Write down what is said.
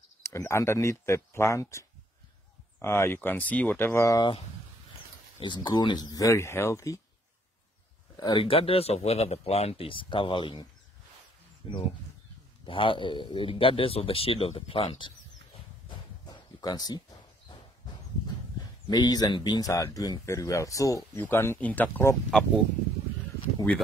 And underneath the plant, you can see whatever is grown is very healthy, regardless of whether the plant is covering, you know, regardless of the shade of the plant. You can see maize and beans are doing very well. So you can intercrop apple with